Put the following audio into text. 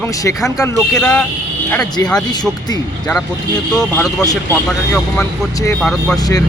এবং সেখানকার লোকেরা একটা জেহাদি শক্তি, যারা প্রতিনিয়ত ভারতবর্ষের পতাকাকে অপমান করছে, ভারতবর্ষের।